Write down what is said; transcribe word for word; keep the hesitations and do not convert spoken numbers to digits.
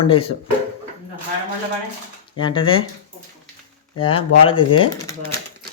వండేసు. ఏంటది? ఏ బాగాలేదు ఇది.